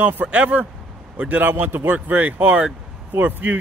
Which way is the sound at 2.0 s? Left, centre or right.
Right.